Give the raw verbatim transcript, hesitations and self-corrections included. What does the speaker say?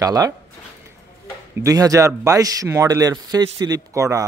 Colour, দুই হাজার বাইশ মডেলের ফেস স্লিপ করা।